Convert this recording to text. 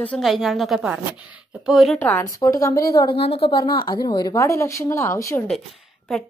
ദിവസം കഴിഞ്ഞാലെന്നൊക്കെ പറഞ്ഞ്. ഇപ്പോൾ ഒരു ട്രാൻസ്പോർട്ട് കമ്പനി തുടങ്ങാന്നൊക്കെ പറഞ്ഞാൽ അതിന് ഒരുപാട് ലക്ഷങ്ങൾ ആവശ്യമുണ്ട്.